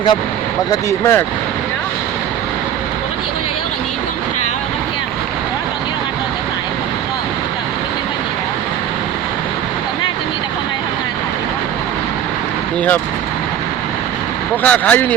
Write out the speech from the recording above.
ครับปกติมาก ปกติคนจะเยอะกว่านี้ช่วงเช้าแล้วก็เที่ยงแต่ว่าตอนนี้เรามาตอนสายๆคนก็จะไม่ค่อยมีแล้ว ส่วนมากจะมีแต่คนมาทำงานค่ะ นี่ครับ พ่อค้าขายอยู่นี่